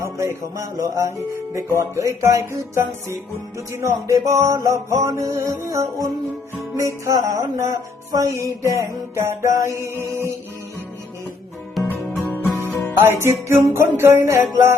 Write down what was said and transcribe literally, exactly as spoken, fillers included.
เอาใกล้เข้ามาหล่อไอายได้กอดเกยกายคือจังสีอุ่นดูที่น้องได้บ่เราพอเนื้ออุ่นในฐานะไฟแดงกะได้ ไอายทิดกึมคนเคยแลกลา